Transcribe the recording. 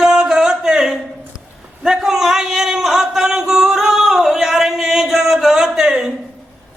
জগতে, দেখো মায়ের মতন গুরু আর নেই জগতে।